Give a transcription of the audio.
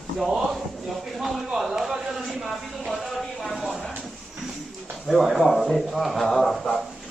เดี๋ยวปิดห้องไว้ก่อนแล้วก็เจ้าหน้าที่มาพี่ต้องรอเจ้าหน้าที่มาก่อนนะ ไม่ไหวบอกเหรอพี่ครับครับ